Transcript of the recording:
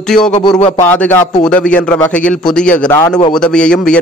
உத்தியோகபூர்வ பாதுகாப்பு உதவி என்ற வகையில் புதிய இராணுவ உதவியையும்.